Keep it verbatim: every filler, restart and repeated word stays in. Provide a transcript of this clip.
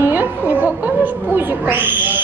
Нет, не покажешь пузика?